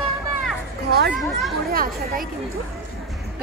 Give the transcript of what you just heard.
ঘর বুক করে আসাটাই কিন্তু।